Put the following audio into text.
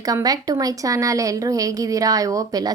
Welcome back to my channel. ಎಲ್ಲರೂ ಹೇಗಿದ್ದೀರಾ? I hope ಎಲ್ಲ.